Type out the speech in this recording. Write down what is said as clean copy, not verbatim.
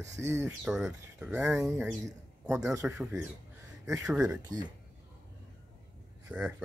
Eletricista, o eletricista vem, aí condensa o chuveiro. Esse chuveiro aqui, certo?